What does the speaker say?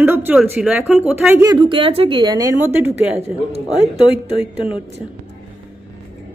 তাণ্ডব চলছিল, এখন কোথায় গিয়ে ঢুকে আছে কে জানে, এর মধ্যে ঢুকে আছে। ওই তো, ওই তো, ওই তো নড়ছে।